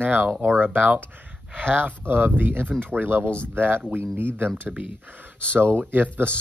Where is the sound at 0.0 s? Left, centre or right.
Right.